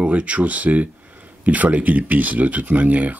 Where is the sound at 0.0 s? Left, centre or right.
Right.